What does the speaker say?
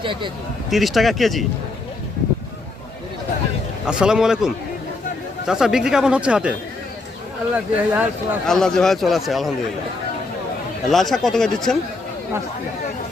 30 টাকা কেজি। আসসালামু আলাইকুম চাচা, বিক্রি কেমন হচ্ছে হাটে? আল্লাহ যেভাবে চলাচ্ছে আলহামদুলিল্লাহ। লাল শাক কত করে দিচ্ছেন?